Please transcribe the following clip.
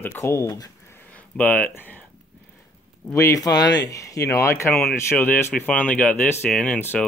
The cold, but we finally, you know, I kind of wanted to show this. We finally got this in, and so